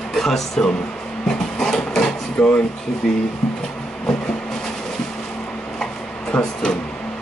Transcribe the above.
Custom. It's going to be custom.